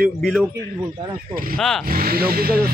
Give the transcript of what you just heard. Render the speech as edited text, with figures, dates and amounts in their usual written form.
बिलोकी बोलता है ना उसको। हाँ। बिलोकी का जो।